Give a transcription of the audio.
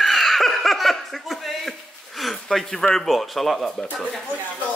Thank you very much. I like that better.